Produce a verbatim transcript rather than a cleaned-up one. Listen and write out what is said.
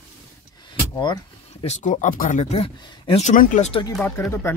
और इसको अप कर लेते हैं। इंस्ट्रूमेंट क्लस्टर की बात करें तो पहले।